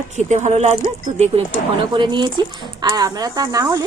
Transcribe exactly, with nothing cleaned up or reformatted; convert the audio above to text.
খেতে ভালো লাগবে। তো দেখুন, একটু ঘন করে নিয়েছি। আর আপনারা তা না হলে